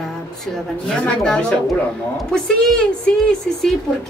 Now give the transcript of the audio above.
ciudadanía ha mandado. Muy seguro, ¿no? Pues sí, porque